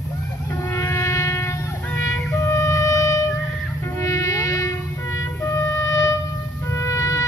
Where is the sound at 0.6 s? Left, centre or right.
Left.